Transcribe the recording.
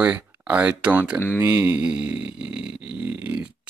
I Don't Need.